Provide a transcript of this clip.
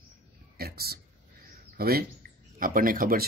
X. હવે આપણને ખબર છે.